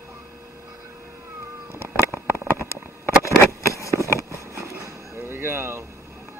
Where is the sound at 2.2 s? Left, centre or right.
Left.